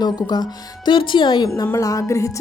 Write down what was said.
നോക്കുക. തീർച്ചയായും നമ്മൾ ആഗ്രഹിച്ച